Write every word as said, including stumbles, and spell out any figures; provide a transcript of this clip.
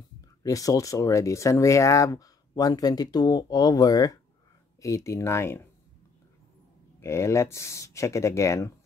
Results already. So we have one twenty-two over eighty-nine. Okay, let's check it again.